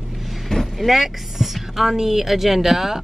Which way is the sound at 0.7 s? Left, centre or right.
Centre.